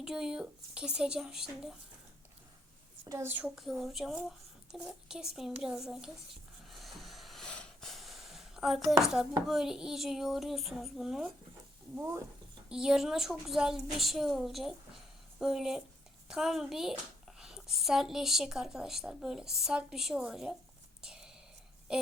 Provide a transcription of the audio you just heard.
Videoyu keseceğim şimdi. Biraz çok yoğuracağım ama ya da kesmeyeyim, birazdan keseceğim. Arkadaşlar, bu böyle iyice yoğuruyorsunuz bunu. Bu yarına çok güzel bir şey olacak. Böyle tam bir sertleşecek arkadaşlar. Böyle sert bir şey olacak.